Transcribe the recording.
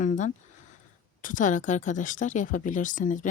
Tutarak arkadaşlar yapabilirsiniz.